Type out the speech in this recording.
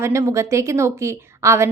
അവന്റെ മുഖത്തേക്ക് നോക്കി. അവൻ.